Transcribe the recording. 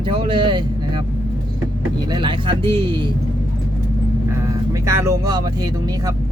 โชว์เลยนะครับ อีกหลาย ๆ คันที่ ไม่กล้าลงก็เอามาเทตรงนี้ครับ